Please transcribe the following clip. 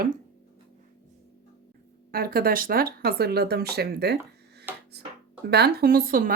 Arkadaşlar, hazırladım şimdi. Ben humusuma